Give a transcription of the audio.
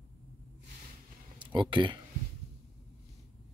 Ok.